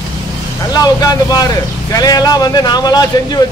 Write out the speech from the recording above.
நல்லா உட்கார்ந்து பாரு, சிலையெல்லாம் வந்து நாமளா செஞ்சு.